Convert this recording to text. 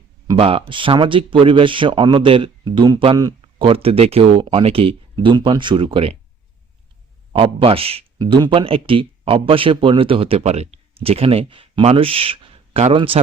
বা সামাজিক পরিবেশে অন্যদের ধূমপান করতে দেখেও অনেকেই ধূমপান শুরু করে। অভ্যাস। ধূমপান একটি অভ্যাসে পরিণত হতে পারে, যেখানে মানুষ কারণ ছাড়া।